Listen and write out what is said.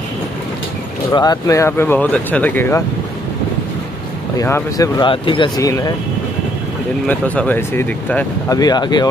रात में यहाँ पे बहुत अच्छा लगेगा। और यहाँ पे सिर्फ रात ही का सीन है, दिन में तो सब ऐसे ही दिखता है। अभी आगे।